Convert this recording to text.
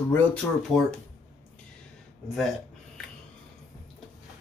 Thrilled to report that.